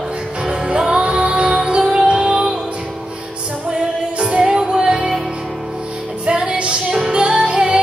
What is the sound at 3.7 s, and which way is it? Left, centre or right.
Music, right.